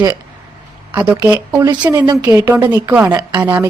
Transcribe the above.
അതൊക്കെ ഒളിച്ചു നിന്നും കേട്ടോണ്ട് നിൽക്കുവാണ് അനാമിക.